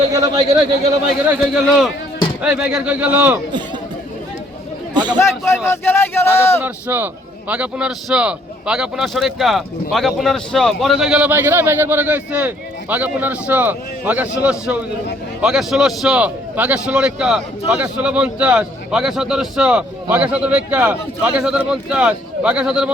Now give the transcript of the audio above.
গেল বাইকের, কই গেল বাইকের, কই গেল এই বাইকের, কই গেল? পাকা 1500, পাকা 1500, পাকা 1500 রেখা, পাকা 1500। বড় কই গেল বাইকের, বাইকের বড় কইছে। পাকা 1500, পাকা 1600, পাকা 1600, পাকা 16 রেখা, পাকা 1650, পাকা 1700, পাকা 17 রেখা, পাকা 1750, পাকা 17।